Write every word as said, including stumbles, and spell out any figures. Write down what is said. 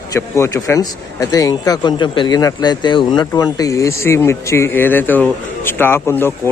చెప్పుకోవచ్చు ఫ్రెండ్స్. అయితే ఇంకా కొంచెం పెరిగినట్లయితే ఉన్నటువంటి ఏసీ మిర్చి ఏదైతే స్టాక్ ఉందో.